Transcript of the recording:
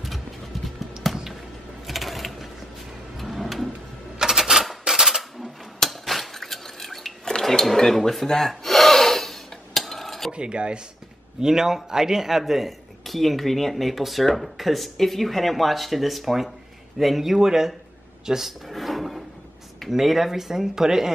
Take a good whiff of that. Okay guys, you know, I didn't add the key ingredient, maple syrup, because if you hadn't watched to this point, then you would have just made everything, put it in.